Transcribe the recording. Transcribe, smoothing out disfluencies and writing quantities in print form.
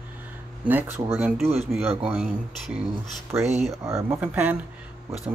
Next, what we're going to do is we are going to spray our muffin pan with some